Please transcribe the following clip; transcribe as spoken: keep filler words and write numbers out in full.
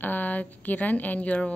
uh, Kiran and your.